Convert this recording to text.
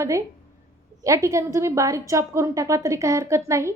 या ठिकाणी तुम्ही बारीक चॉप करून टाकला तरी काही हरकत नाही.